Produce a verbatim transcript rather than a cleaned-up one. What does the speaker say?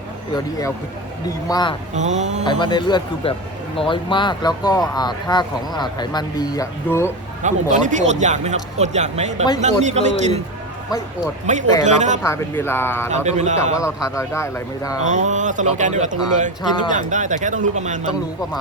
แอล ดี แอล คือดีมาก อ๋อ ไขมันในเลือดคือแบบน้อยมากแล้วก็อ่าค่าของอ่าไขมันดีอ่ะเยอะ ครับผมตอนนี้พี่อดอยากไหมครับ อดอยากไหมแบบ ไม่ นั่นนี่ก็ไม่กิน ไม่อด ไม่อด แต่เรา เลยนะครับ ต้องทานเป็นเวลา เราต้องรู้จักว่าเราทานอะไรได้อะไรไม่ได้ อ๋อสโลแกนเดียวกับตูนเลย ใช่ กินทุกอย่างได้แต่แค่ต้องรู้ประมาณมัน ต้องรู้ประมาณ